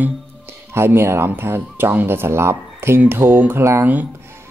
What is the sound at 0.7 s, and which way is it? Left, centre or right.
Speech, right.